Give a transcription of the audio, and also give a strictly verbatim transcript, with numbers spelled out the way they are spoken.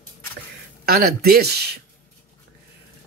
On a dish.